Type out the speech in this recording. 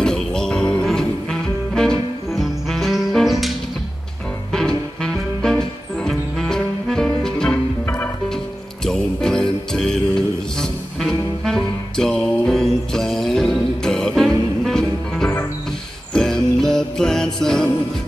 Along. Don't plant taters, don't plant cotton. Them that plants them.